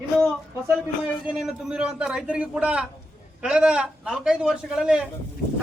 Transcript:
ಇನ್ನು ಫಸಲ್ ಬಿಮಾ ಯೋಜನೆಯನ್ನು ತುಂಬಿರುವಂತಹ ರೈತರಿಗೂ ಕೂಡ ಕಳೆದ 4-5 ವರ್ಷಗಳಲ್ಲಿ.